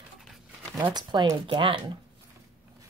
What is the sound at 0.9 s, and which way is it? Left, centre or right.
Speech, right.